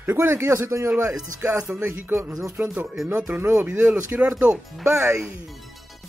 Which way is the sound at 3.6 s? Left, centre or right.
Right.